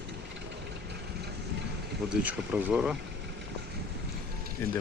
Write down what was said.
Водичка прозора. Ідемо.